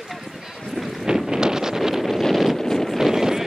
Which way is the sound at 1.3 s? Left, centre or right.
Centre.